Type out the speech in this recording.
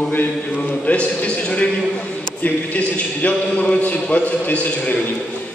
Виділено 10 тисяч гривень і в 2009 році 20 тисяч гривень.